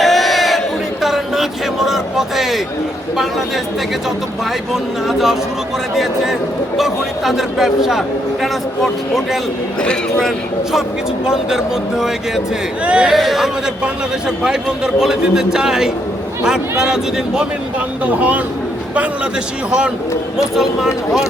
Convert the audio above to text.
এখনই তারা না খেয়ে মরার পথে। বাংলাদেশ থেকে যত ভাই বোন না যাওয়া শুরু করে দিয়েছে, তখনই তাদের ব্যবসা, transport, hotel, restaurant সবকিছু বন্ধের মধ্যে হয়ে গিয়েছে। আমাদের বাংলাদেশের ভাই বোনদের বলে দিতে চাই, আপনারা যদি মমিন বান্দা হন, বাংলাদেশি হন, মুসলমান হন।